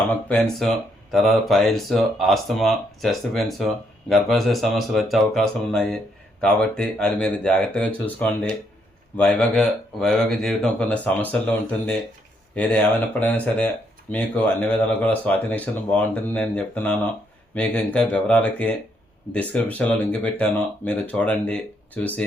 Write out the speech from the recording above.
Stomach pains, తర్వాత piles, asthma, chest pains, గర్భాశయ సమస్యలు వచ్చే అవకాశాలు ఉన్నాయి. కాబట్టి అది మీరు జాగ్రత్తగా చూసుకోండి. వైవాహిక జీవితం కొన్ని సమస్యల్లో ఉంటుంది. ఏది ఏమైనప్పుడైనా సరే మీకు అన్ని విధాలు కూడా స్వాతి నక్షత్రం బాగుంటుంది నేను చెప్తున్నాను. మీకు ఇంకా వివరాలకి డిస్క్రిప్షన్లో లింక్ పెట్టాను, మీరు చూడండి, చూసి.